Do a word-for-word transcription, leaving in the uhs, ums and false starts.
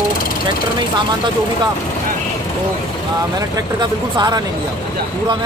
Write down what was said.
Tractor में ही सामान था जो भी था, तो आ, मैंने ट्रैक्टर का बिल्कुल सहारा नहीं लिया पूरा। मैं।